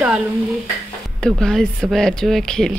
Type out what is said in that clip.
डालूंगी। तो गाइस ज़ुबैर जो है खेल।